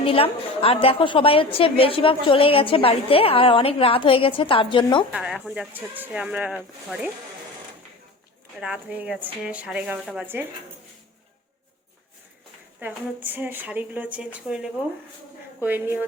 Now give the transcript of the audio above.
নিলাম। আর দেখো সবাই হচ্ছে বেশিরভাগ চলে গেছে বাড়িতে, আর অনেক রাত হয়ে গেছে তার জন্য। আর এখন যাচ্ছে হচ্ছে আমরা ঘরে, রাত হয়ে গেছে 11:30 বাজে। তো এখন হচ্ছে শাড়িগুলো চেঞ্জ করে নেব, করে নিয়ে।